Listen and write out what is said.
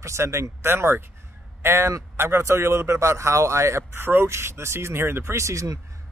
Representing Denmark. And I'm going to tell you a little bit about how I approach the season here in the preseason.